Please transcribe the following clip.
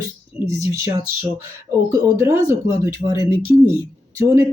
З дівчат, що одразу кладуть вареники, ні. Цього не.